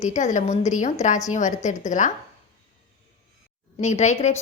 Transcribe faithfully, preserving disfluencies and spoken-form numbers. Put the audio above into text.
ஊற்றிட்டு அதில் முந்திரியும் திராட்சையும் வறுத்து எடுத்துக்கலாம். இன்றைக்கி ட்ரை கிரேப்ஸ்.